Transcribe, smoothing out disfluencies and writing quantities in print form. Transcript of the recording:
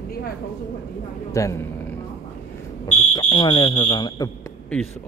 厉害，投诉很厉害，就 Ten. Kang ane sa tang iso.